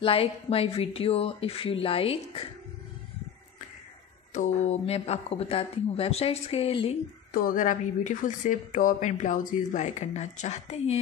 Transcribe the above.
Like my video if you like. तो मैं आपको बताती हूँ वेबसाइट्स के लिंक। तो अगर आप ये ब्यूटीफुल से top and blouses bye करना चाहते हैं।